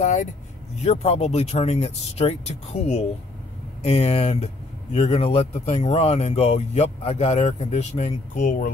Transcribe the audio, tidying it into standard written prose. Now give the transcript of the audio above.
You're probably turning it straight to cool, and you're going to let the thing run and go, yep, I got air conditioning, cool, we're